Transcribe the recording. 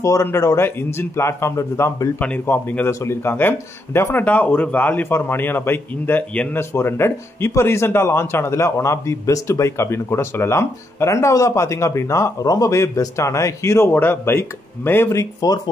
400ஓட engine பிளாட்ஃபார்ம்ல இருந்து தான் பில்ட் பண்ணியிருக்கோம் அப்படிங்கிறத சொல்லியிருக்காங்க. டெஃபினட்டா ஒரு வேல்யூ ஃபார் மணியான பைக் இந்த NS 400. இப்போ ரீசெண்டாக launch ஆனதுல one of the best bike அப்படின்னு கூட சொல்லலாம். ரெண்டாவதா பார்த்தீங்க அப்படின்னா ரொம்பவே பெஸ்டான ஹீரோவோட பைக் மேவ்ரிக் 4.